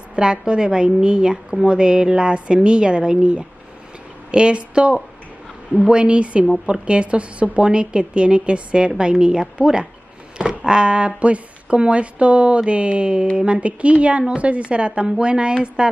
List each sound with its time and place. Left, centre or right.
0.1 s a woman's voice: centre